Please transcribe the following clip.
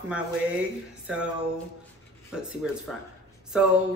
My wig, so let's see where it's from. So.